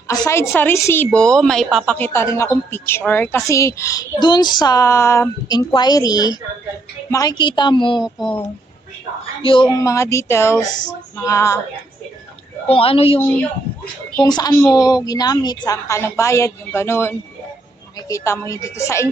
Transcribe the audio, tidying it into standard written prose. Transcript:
Aside sa resibo, may ipapakita rin akong picture kasi dun sa inquiry, makikita mo kung yung mga details, mga kung ano yung kung saan mo ginamit, saan ka nagbayad, yung ganun. Makikita mo yung dito sa.